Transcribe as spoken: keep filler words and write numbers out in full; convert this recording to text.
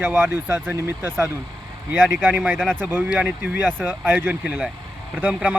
वाढदिवसाचं निमित्त साधून या ठिकाणी मैदानाचं भव्य आणि दिव्य असं आयोजन केलेलं आहे. प्रथम क्रमांक.